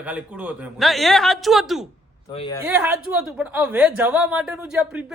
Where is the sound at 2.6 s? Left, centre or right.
Centre.